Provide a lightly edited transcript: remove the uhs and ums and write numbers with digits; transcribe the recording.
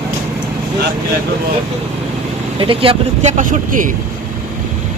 এটা কি আপনাদের চেপা শুটকি?